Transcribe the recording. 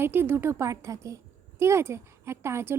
শাড়িটির দুটো পার্ট থাকে, ঠিক আছে, একটা আঁচল।